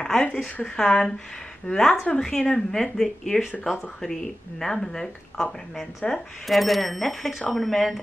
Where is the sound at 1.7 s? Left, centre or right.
Left.